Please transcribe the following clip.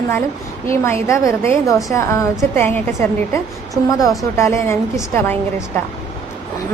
എന്നാലും ഈ മൈദ വെറുതെ ദോശ ഇച്ചിരി തേങ്ങയൊക്കെ ചിരണ്ടിയിട്ട് ചുമ്മാ ദോശ ഇട്ടാൽ എനിക്കിഷ്ടമാണ്, ഭയങ്കര ഇഷ്ടമാണ്.